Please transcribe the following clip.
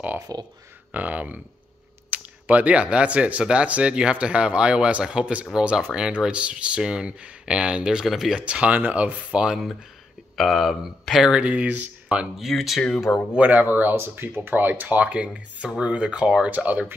Awful. But yeah, that's it. So that's it. You have to have iOS. I hope this rolls out for Android soon. And there's going to be a ton of fun parodies on YouTube or whatever else of people probably talking through the car to other people.